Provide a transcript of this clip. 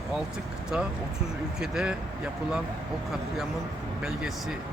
6 kıta 30 ülkede yapılan o katliamın belgesi.